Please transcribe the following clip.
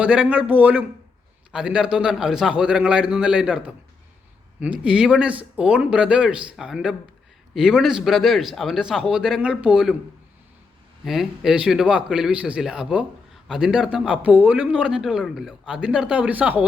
സഹോദരങ്ങൾ പോലും. അതിന്റെ അർത്ഥം എന്താണ്? അവർ സഹോദരങ്ങളായിരുന്നു എന്നല്ല അതിന്റെ അർത്ഥം. Even his own brothers, അവന്റെ even his brothers, അവന്റെ സഹോദരങ്ങൾ പോലും യേശുവിന്റെ വാക്കുകളിൽ വിശ്വസിച്ചില്ല. അപ്പോൾ അതിന്റെ അർത്ഥം ആ പോലും എന്ന് പറഞ്ഞിട്ടുള്ളതുണ്ടല്ലോ, അതിന്റെ അർത്ഥം അവർ.